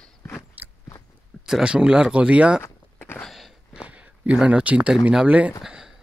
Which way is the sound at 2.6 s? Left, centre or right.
Left.